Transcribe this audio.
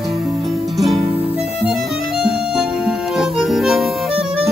(no speech)